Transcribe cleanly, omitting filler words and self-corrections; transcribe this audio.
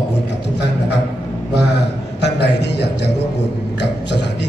บุญกับทุกท่านนะครับ ว่าท่านใดที่อยากจะร่วมบุญกับสถานที่